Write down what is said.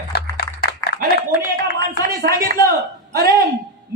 अरे कोणी एका माणसाने सांगितलं, अरे.